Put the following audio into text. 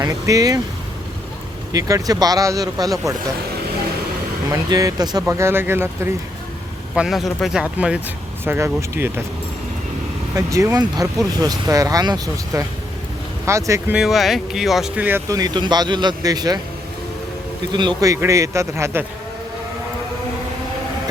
आणि ते इकडचे 12,000 रुपयाला पडतात. म्हणजे तसं बघायला गेलं तरी 50 रुपयाच्या आतमध्येच सगळ्या गोष्टी येतात. पण जेवण भरपूर स्वस्त आहे, राहणं स्वस्त आहे. हाच एकमेव आहे की ऑस्ट्रेलियातून, इथून बाजूलाच देश आहे, तिथून लोक इकडे येतात, राहतात.